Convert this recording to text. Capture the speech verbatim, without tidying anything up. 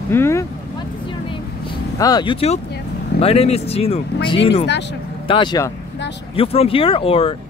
음? What is your name? 아, YouTube? Yes. My name is Jinu. Jinu. My name is Dasha. Dasha. Dasha. You from here or?